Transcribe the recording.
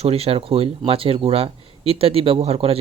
সরিষার খৈল, মাছের গুঁড়া ইত্যাদি ব্যবহার করা।